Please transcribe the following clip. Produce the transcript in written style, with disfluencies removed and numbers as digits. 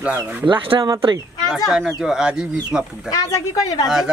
लास्टमा मात्रै? लास्ट होइन, त्यो आधी बिचमा पुग्दा। आज कि कहिले बाजे?